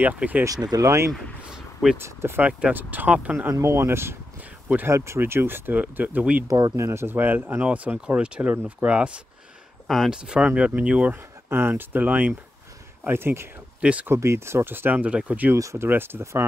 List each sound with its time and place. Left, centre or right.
0.0 s speech: right
0.7 s speech: right
2.0 s speech: right
2.4 s speech: right
3.5 s speech: right
6.4 s speech: right
7.6 s speech: right
9.8 s speech: centre; by 11.1 s right
11.4 s speech: right
13.0 s speech: right
13.7 s speech: right
14.0 s speech: right
15.5 s speech: right
15.9 s speech: right